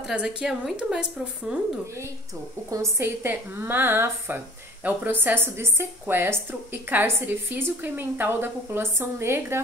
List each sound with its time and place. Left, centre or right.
0.0 s a woman's voice: centre
3.0 s a woman's voice: right